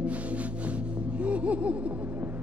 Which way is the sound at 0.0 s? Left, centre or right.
Right.